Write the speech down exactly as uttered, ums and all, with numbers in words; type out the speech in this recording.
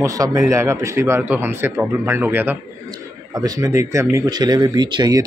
सब मिल जाएगा। पिछली बार तो हमसे प्रॉब्लम भंड हो गया था। अब इसमें देखते हैं, अम्मी को छिले हुए बीज चाहिए।